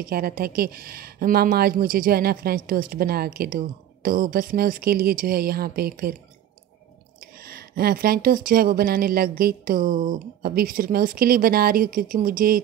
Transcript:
कह रहा था कि मामा आज मुझे जो है ना फ्रेंच टोस्ट बना के दो। तो बस मैं उसके लिए जो है यहाँ पे फिर फ्रेंच टोस्ट जो है वो बनाने लग गई। तो अभी सिर्फ मैं उसके लिए बना रही हूँ क्योंकि मुझे।